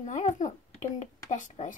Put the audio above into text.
Might have not done the best place.